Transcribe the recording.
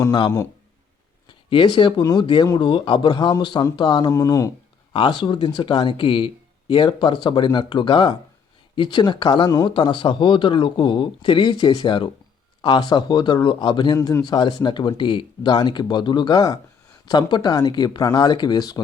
ఉన్నాము. యోసేపును దేవుడు అబ్రహాము సంతానమును ఆశీర్వదించటానికి ఏర్పరచబడినట్లుగా ఇచ్చిన కలను తన సహోదరులకు తెలియచేశారు. ఆ సహోదరులు అభినందించాల్సినటువంటి దానికి బదులుగా చంపటానికి ప్రణాళిక వేసుకున్నారు.